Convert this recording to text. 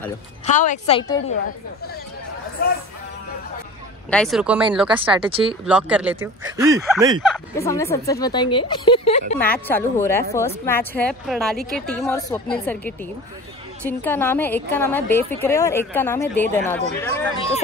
How excited you are? Guys रुको, मैं इन लोग का स्ट्रैटेजी ब्लॉक कर लेती हूँ। नहीं के सामने सच सच बताएंगे। मैच चालू हो रहा है। फर्स्ट मैच है प्रणाली की टीम और स्वप्निल सर की टीम, जिनका नाम है, एक का नाम है बेफिक्रे और एक का नाम है दे दनादन। तो।